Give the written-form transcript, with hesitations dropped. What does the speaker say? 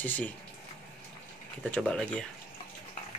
Sisi. Kita coba lagi ya.